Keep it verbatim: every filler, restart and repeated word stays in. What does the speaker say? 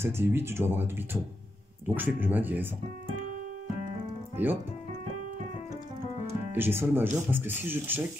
sept et huit, je dois avoir un demi-ton. Donc je fais, je mets un dièse. Et hop. Et j'ai sol majeur parce que si je check,